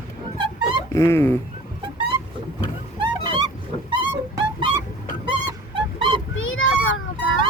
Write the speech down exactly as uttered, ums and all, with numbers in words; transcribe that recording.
ம். ஸ்பீடா போங்கப்பா.